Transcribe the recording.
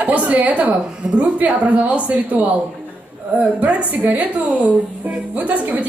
После этого в группе образовался ритуал. Брать сигарету, вытаскивать.